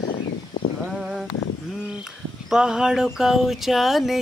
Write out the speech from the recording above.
पहाड़ों का ऊंचा।